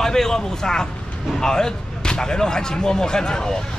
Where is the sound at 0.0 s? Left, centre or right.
Centre.